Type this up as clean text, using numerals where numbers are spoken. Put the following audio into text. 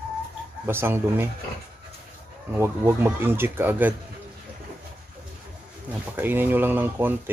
Basang dumi. Huwag mag-inject kaagad. Yan, pakainin nyo lang ng konti.